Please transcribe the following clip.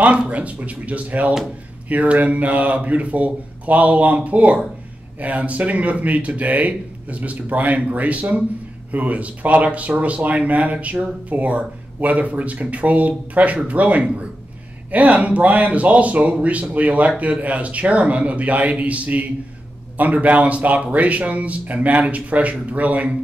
Conference, which we just held here in beautiful Kuala Lumpur. And sitting with me today is Mr. Brian Grayson, who is Product Service Line Manager for Weatherford's Controlled Pressure Drilling Group. And Brian is also recently elected as chairman of the IEDC Underbalanced Operations and Managed Pressure Drilling.